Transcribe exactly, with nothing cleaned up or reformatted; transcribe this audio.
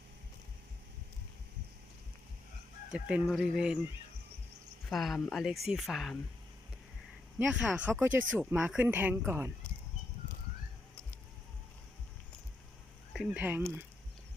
จะเป็นบริเวณ ฟาร์มอเล็กซี่ฟาร์ม เนี่ยค่ะเขาก็จะสูบมาขึ้นแท้งก่อน ขึ้นแท้ง